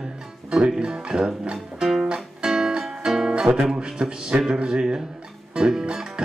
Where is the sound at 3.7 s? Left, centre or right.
Centre.